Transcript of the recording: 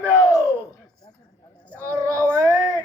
யார்ரா அவன்?